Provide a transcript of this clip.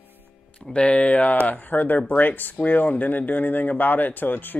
They heard their brakes squeal and didn't do anything about it till a